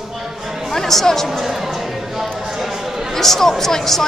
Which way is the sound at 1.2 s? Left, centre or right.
Centre.